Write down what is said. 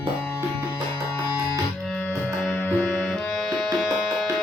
(no speech)